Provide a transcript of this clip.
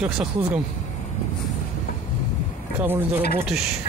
Как се хлъзгам. Камо ли да работиш.